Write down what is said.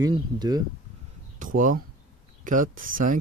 1, 2, 3, 4, 5.